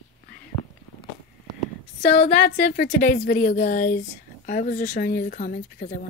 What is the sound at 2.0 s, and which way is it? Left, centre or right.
A woman's voice, left.